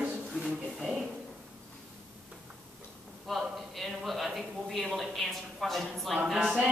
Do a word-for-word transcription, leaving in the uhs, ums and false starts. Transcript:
We didn't get paid. Well, and we'll- I think we'll be able to answer questions like that. I'm just saying.